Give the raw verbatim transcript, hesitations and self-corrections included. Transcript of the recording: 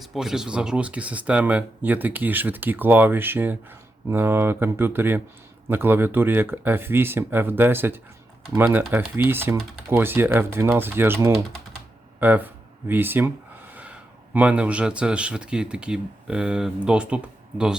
Спосіб загрузки системи: є такі швидкі клавіші на комп'ютері, на клавіатурі, як F вісім, F десять. У мене F вісім, у когось є F дванадцять, я жму F вісім. У мене вже це швидкий такий е, доступ до.